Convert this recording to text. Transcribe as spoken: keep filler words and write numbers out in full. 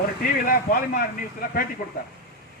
ஒரு டிவியில் பாலிமார் நியூஸில் பேட்டி கொடுத்தார்.